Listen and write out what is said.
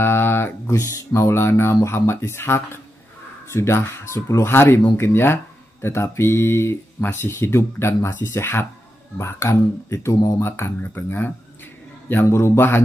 Gus Maulana Muhammad Ishak sudah 10 hari mungkin ya, tetapi masih hidup dan masih sehat. Bahkan itu mau makan katanya. Yang berubah.